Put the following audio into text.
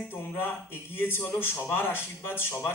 তোমরা এগিয়ে চলো, সবার আশীর্বাদ, সবার।